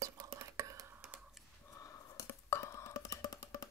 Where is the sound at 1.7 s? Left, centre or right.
Left.